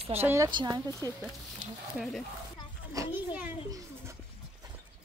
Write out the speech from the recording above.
Sanyinak csináljunk egy képet? Várjál. Igen.